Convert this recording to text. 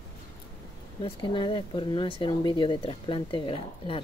Más que nada es por no hacer un vídeo de trasplante largo.